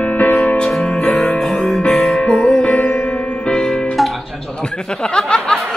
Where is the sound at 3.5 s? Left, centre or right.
Centre.